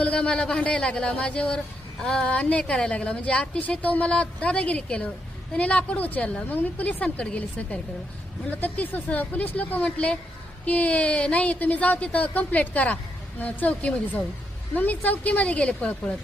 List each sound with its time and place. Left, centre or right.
0.0 s speech: centre